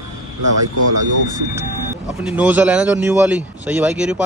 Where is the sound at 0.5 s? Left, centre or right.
Right.